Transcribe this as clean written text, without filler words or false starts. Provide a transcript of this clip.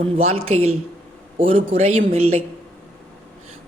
உன் வாழ்க்கையில் ஒரு குறையும் இல்லை.